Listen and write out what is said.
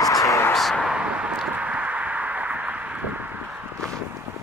Teams.